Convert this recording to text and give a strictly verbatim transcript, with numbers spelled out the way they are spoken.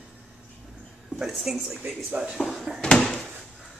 But it stinks like baby's butt.